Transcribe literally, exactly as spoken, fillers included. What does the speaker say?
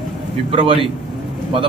ఫిబ్రవరి.